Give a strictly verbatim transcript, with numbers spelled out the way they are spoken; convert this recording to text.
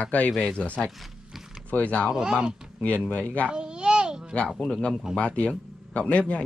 Lá cây về rửa sạch, phơi ráo rồi băm, nghiền với gạo. Gạo cũng được ngâm khoảng ba tiếng. Gạo nếp nhá.